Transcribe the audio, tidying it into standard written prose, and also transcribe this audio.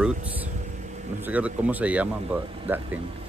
Roots. No sé cómo se llama, but that thing.